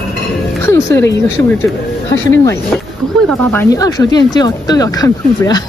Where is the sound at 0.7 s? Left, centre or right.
Centre.